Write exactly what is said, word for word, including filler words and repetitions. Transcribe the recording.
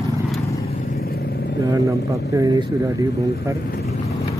Dan nampaknya ini sudah dibongkar.